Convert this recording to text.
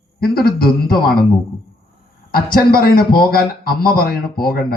എന്തൊരു ദ്വന്ദ്വമാണെന്ന് നോക്കൂ. അച്ഛൻ പറയണ പോകാൻ, അമ്മ പറയണ പോകണ്ട.